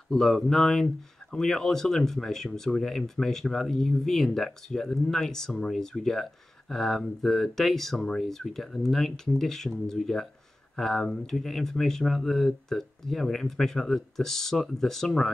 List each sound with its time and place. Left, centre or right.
0.1 s speech: centre